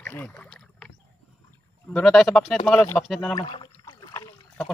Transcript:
Doon na tayo sa boxnet mga lods, boxnet na naman. Tapos.